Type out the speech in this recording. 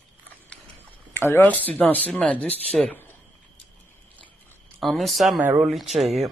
I just sit down, see my this chair. I'm inside my rolling chair here.